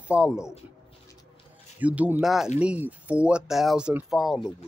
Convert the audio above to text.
Follow. You do not need 4,000 followers.